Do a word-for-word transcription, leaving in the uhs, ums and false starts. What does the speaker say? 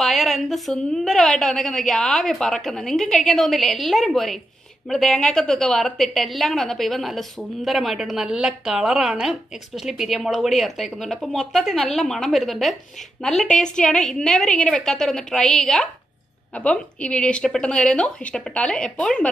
പയർ എന്ത് സുന്ദരമായിട്ട് വന്നേക്കാൻ നോക്കി, ആവി പറക്കുന്നത്. നിങ്ങൾക്കും കഴിക്കാൻ തോന്നില്ലേ? എല്ലാവരും പോരെ. നമ്മൾ തേങ്ങാക്കത്തൊക്കെ വറുത്തിട്ട് എല്ലാം കൂടെ വന്നപ്പോൾ ഇവ നല്ല സുന്ദരമായിട്ടുണ്ട്, നല്ല കളറാണ്. എക്സ്പെഷ്യലി പിരിയമുളക് പൊടി ചേർത്തേക്കുന്നുണ്ട്. അപ്പോൾ മൊത്തത്തിൽ നല്ല മണം വരുന്നുണ്ട്, നല്ല ടേസ്റ്റിയാണ്. ഇന്നേ വരെ ഇങ്ങനെ വെക്കാത്തവരൊന്ന് ട്രൈ ചെയ്യുക. അപ്പം ഈ വീഡിയോ ഇഷ്ടപ്പെട്ടെന്ന് കരുതുന്നു. ഇഷ്ടപ്പെട്ടാൽ എപ്പോഴും.